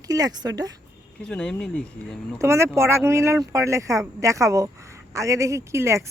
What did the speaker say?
কি লেখছো ওটা? কিছু না, এমনি লিখি আমি। তোমাদের পরাগ মিলন পরে লেখা দেখাবো, আগে দেখি কি লেখছো।